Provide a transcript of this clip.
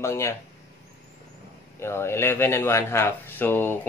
Niya. 11 and 1/2. So,